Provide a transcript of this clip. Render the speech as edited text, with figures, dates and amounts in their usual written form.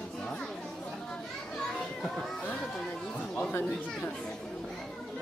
あなたと同じいつもご飯の時間。